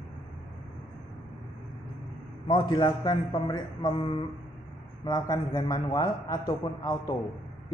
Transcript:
Mau dilakukan melakukan dengan manual ataupun auto.